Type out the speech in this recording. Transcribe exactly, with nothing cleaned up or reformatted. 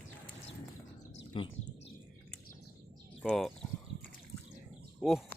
นี่ ก็ โอ้